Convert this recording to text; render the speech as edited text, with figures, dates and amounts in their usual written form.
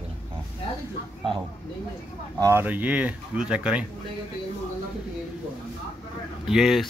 हाँ, और ये व्यू चेक करें, ये।